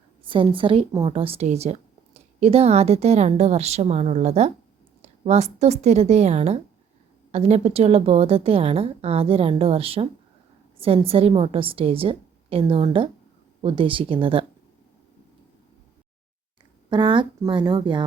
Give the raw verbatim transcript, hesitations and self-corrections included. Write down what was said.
Sensory motor stage. ഇത് ആദ്യത്തെ രണ്ട് വർഷമാണുള്ളത്. വസ്തുസ്ഥിരതയാണ്, അതിനെപ്പറ്റിയുള്ള ബോധത്തെയാണ് ആദ്യ രണ്ട് വർഷം sensory motor stage എന്നുകൊണ്ട് ഉദ്ദേശിക്കുന്നത്. പ്രാഗ് മനോവ്യാ.